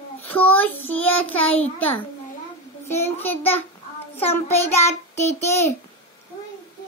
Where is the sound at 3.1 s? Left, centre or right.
Centre.